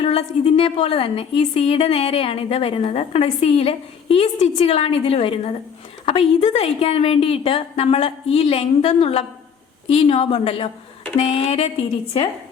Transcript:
ഇതിനെ പോലെ തന്നെ ഈ സിയുടെ നേരെയാണ് ഇത് വരുന്നത്. കണ്ടോ, സിയിൽ ഈ സ്റ്റിച്ചുകളാണ് ഇതിൽ വരുന്നത്. അപ്പോൾ ഇത് തയ്ക്കാൻ വേണ്ടിയിട്ട് നമ്മൾ ഈ ലെങ്ത് എന്നുള്ള ഈ നോബുണ്ടല്ലോ, നേരെ തിരിച്ച്.